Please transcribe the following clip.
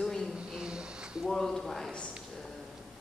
Doing in worldwide?